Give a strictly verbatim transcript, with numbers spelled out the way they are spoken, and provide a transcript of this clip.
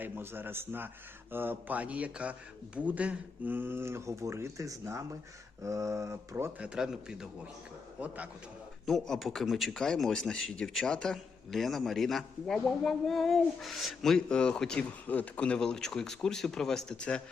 Зараз на е, пані, яка буде м, говорити з нами е, про театральну педагогіку. Отак от. Ну, а поки ми чекаємо, ось наші дівчата, Лена, Маріна. Вау-вау-вау-вау! Ми е, хотів е, таку невеличку екскурсію провести. Це.